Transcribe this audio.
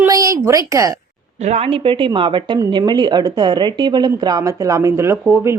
உண்மையை உரைக்க. ராணிப்பேட்டை மாவட்டம் நெமிலி அடுத்த ரெட்டிவளம் கிராமத்தில் அமைந்துள்ள கோவில்.